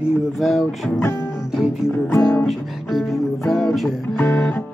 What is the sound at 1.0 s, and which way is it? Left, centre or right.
Speech, left.